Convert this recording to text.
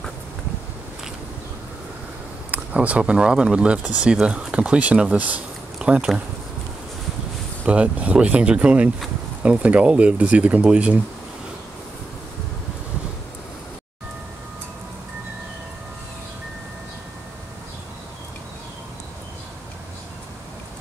I was hoping Robin would live to see the completion of this planter, but the way things are going, I don't think I'll live to see the completion.